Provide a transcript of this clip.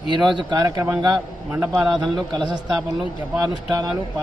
ఈరోజు కార్యక్రమంగా మండపారాధనలు, కలశ స్థాపనలు, జపానుష్ఠానాలు,